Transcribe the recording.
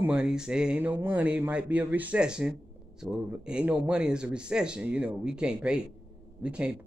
Money. He said, ain't no money, it might be a recession. So if ain't no money, it's a recession. You know, we can't pay. We can't.